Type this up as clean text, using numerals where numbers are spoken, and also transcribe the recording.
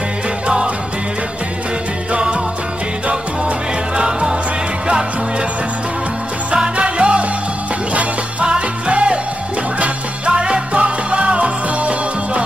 I dok umilna muzika čuje se svud, sanja još mali cvet da je postao suncom.